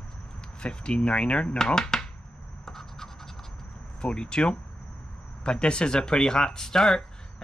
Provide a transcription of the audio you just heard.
59er, no. 42. But this is a pretty hot start.